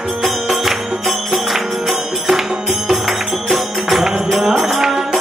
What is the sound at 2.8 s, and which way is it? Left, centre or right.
Music, centre.